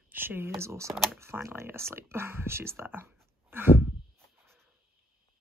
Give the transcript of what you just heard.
She is also finally asleep. She's there.